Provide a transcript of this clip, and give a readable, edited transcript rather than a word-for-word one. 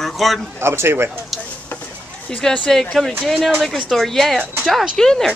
Recording? I'm gonna tell you when. He's gonna say, come to J&L Liquor Store. Yeah. Josh, get in there.